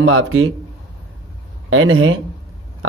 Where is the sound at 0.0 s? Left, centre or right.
Right.